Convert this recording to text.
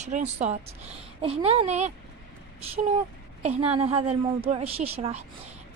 صوت. هنا شنو هنا هذا الموضوع إيش يشرح؟